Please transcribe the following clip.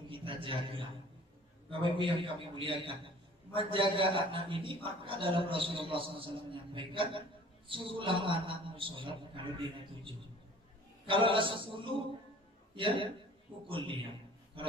Kita jaga. Bapak Ibu yang kami muliakan, menjaga anak ini maka dalam Rasulullah SAW menyampaikan, suruhlah anakmu sholat kalau dia 7. Kalau 10, ya pukul dia. Kalau